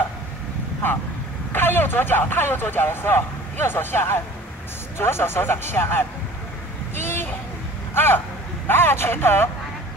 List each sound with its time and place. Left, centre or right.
1.5 s speech: left
7.9 s speech: left